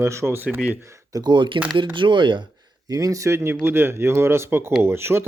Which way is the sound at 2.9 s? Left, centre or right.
Right.